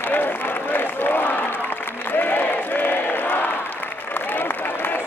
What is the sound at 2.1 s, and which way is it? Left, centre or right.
Crowd, left.